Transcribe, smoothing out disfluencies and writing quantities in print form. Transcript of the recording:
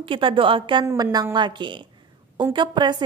Kita doakan menang lagi, ungkap Presiden.